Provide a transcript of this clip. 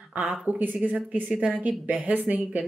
आपको किसी के साथ किसी तरह की बहस नहीं करनी।